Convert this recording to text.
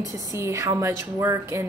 To see how much work and